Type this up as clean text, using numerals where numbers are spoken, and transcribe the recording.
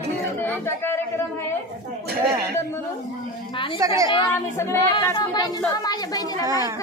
देवीचा कार्यक्रम आहे म्हणून. सगळे. आम्ही सगळे एकाच. माझ्या बहिणीला.